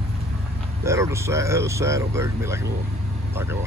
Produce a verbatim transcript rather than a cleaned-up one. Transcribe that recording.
That on the side, other side over there is gonna be like a little, like a little.